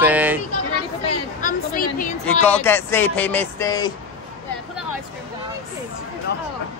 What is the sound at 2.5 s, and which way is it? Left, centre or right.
Speech, centre.